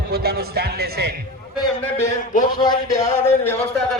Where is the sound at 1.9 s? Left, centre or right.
Left.